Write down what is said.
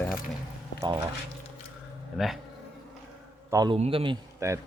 ครับนี่ต่อ เห็นไหม ต่อหลุมก็มีแต่